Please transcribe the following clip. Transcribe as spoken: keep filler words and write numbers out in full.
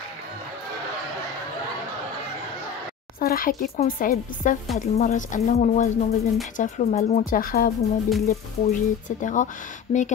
صراحة كيكون صعيب بزاف بعض المرات انه نوازنوا ما بين نحتفلوا مع المنتخب وما بين les projets et cetera، mais.